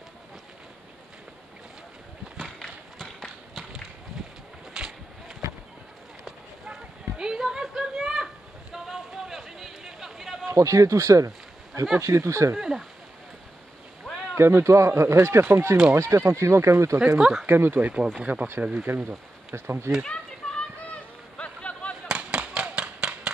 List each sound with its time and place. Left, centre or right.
2.4 s horse: centre
4.7 s a sound: centre
10.5 s speech: right
12.5 s speech: centre
14.3 s speech: right
17.2 s speech: centre
17.5 s speech: right
17.7 s speech: right
19.0 s speech: right
20.1 s a sound: centre
22.0 s a sound: centre